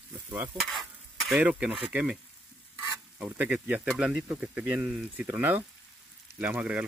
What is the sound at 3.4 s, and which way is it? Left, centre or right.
Speech, centre.